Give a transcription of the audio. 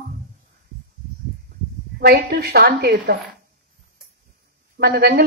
White శాంతియుతం. మన రంగులు.